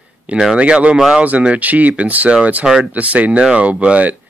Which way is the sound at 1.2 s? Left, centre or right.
Right.